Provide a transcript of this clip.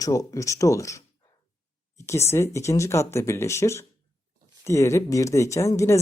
3'te olur. İkisi ikinci katta birleşir. Diğeri 1'deyken yine.